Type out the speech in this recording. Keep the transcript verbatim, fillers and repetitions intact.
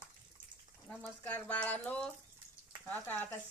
नमस्कार बाळानो. हा का आता.